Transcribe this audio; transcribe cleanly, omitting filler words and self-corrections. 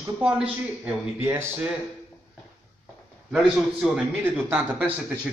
Pollici, è un IPS, la risoluzione è 1280x720.